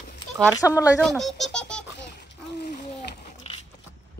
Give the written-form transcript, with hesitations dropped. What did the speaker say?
घरसम्म लैजाऊ न।